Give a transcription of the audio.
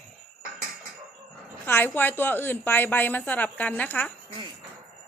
ขายควายตัวอื่นไปใบมันสลับกันนะคะ